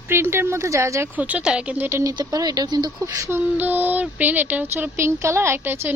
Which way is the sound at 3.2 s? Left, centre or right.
Right.